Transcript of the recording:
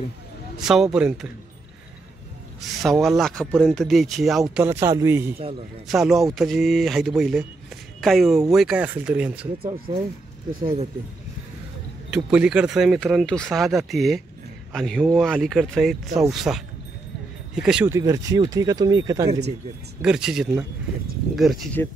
सव्वापर्यंत, 1.25 लाखापर्यंत द्यायची. अवताला चालू आहे ही. चालू अवताची आहेत बैल. काय वय काय असेल तरी ह्यांचं? तो पलीकडचा आहे मित्रांनो, तो सहा जाती आहे आणि ह्यो अलीकडचा आहे चौसा. ही कशी होती, घरची होती का तुम्ही विकत आणलेली? घरचीच आहेत ना? घरचीच आहेत.